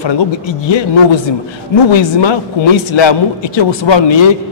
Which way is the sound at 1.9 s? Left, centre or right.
Left.